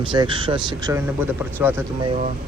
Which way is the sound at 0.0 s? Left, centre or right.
Centre.